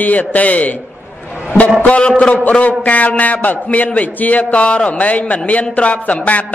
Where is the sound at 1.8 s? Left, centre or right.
Left.